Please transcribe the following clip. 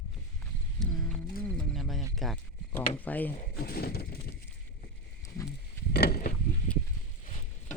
เบิ่งในบรรยากาศกองไฟ